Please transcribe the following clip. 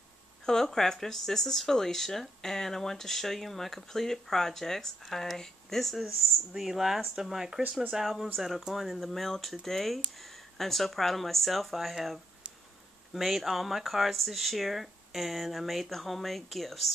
Hello crafters, this is Phelicia and I want to show you my completed projects. This is the last of my Christmas albums that are going in the mail today. I'm so proud of myself. I have made all my cards this year and I made the homemade gifts.